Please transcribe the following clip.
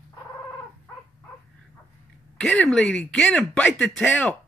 Get him, lady. Get him. Bite the tail.